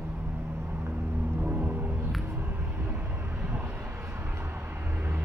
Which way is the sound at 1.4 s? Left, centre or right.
Right.